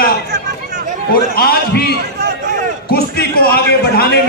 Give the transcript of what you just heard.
और आज भी कुश्ती को आगे बढ़ाने में।